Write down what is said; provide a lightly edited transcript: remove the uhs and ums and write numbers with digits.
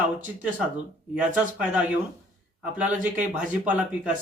औचित्य साधून याचाच फायदा घेऊन आपल्याला जे काही भाजीपाला पीक असेल.